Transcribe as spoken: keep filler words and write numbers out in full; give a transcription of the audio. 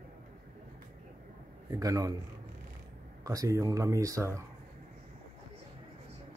Eh, ganon. Kasi yung lamisa.